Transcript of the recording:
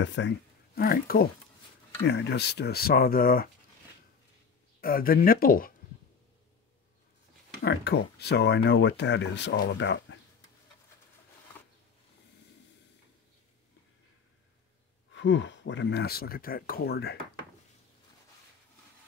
Thing. All right, cool. Yeah, I just saw the nipple. All right, cool. So I know what that is all about. Whew, what a mess. Look at that cord.